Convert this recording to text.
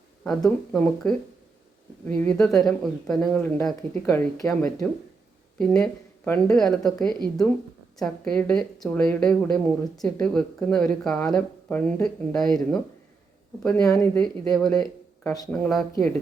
അതും നമുക്ക് വിവിധ തരം ഉൽപ്പന്നങ്ങൾ ഉണ്ടാക്കിയിട്ട് കഴിക്കാൻ പറ്റും. പിന്നെ പണ്ട് കാലത്തൊക്കെ ഇതും ചക്കയുടെ ചുളയുടെ കൂടെ മുറിച്ചിട്ട് വെക്കുന്ന ഒരു കാലം പണ്ട് ഉണ്ടായിരുന്നു. അപ്പോൾ ഞാനിത് ഇതേപോലെ കഷ്ണങ്ങളാക്കി.